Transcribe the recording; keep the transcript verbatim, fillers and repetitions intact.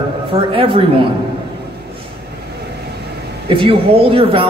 For everyone. If you hold your value